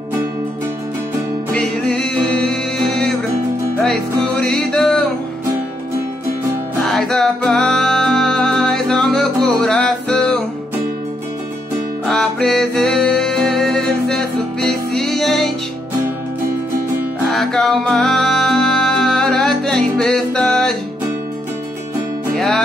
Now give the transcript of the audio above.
Me livra da escuridão, traz a paz ao meu coração. A presença é suficiente pra acalmar a tempestade.